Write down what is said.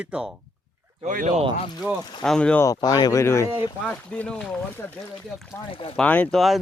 તો જોઈ લો, આમ જો. આમ જો પાણી ભર્યું હોય. 5 દી નો વરસાદ ભેગો થયો, પાણી કાઢે. પાણી તો આ.